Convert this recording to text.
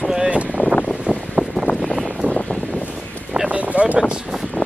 Way. And then it opens.